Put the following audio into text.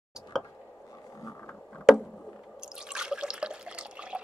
(no speech)